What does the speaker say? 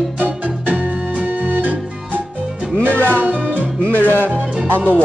Mirror, mirror on the wall.